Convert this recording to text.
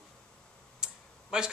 Most